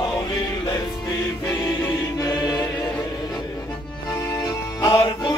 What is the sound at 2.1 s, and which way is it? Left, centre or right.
Choir, left.